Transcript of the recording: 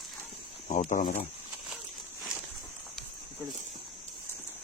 ಅವ್ರು ತಗೊಂಡ್ರ.